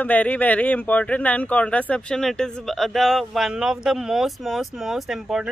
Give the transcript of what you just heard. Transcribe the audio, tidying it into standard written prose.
Very very important. And contraception, it is the one of the most most most important.